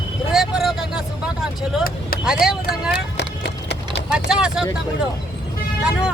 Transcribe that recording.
హృదయపూర్వకంగా శుభాకాంక్షలు. అదేవిధంగా పచ్చ అశోక్ తమ్ముడు తను.